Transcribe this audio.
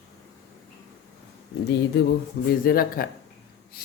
দিয়ে দেবো ভেজে রাখা।